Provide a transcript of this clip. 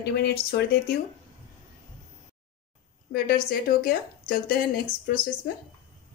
20 minutes छोड़ देती हूँ। बैटर सेट हो गया। चलते हैं नेक्स्ट प्रोसेस में।